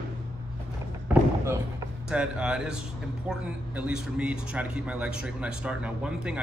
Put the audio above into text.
Boom. Said it is important, at least for me, to try to keep my legs straight when I start. Now, one thing I